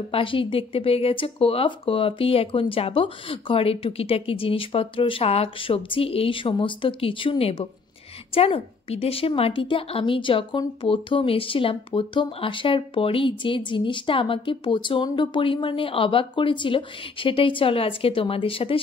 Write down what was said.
পাশেই দেখতে পেয়ে গেছে কোঅপই এখন যাব, ঘরের টুকিটাকি জিনিসপত্র, শাক সবজি এই সমস্ত কিছু নেব। জানো, বিদেশের মাটিতে আমি যখন প্রথম এসেছিলাম, প্রথম আসার পরেই যে জিনিসটা আমাকে প্রচণ্ড পরিমাণে অবাক করেছিল সেটাই চলো আজকে তোমাদের সাথে।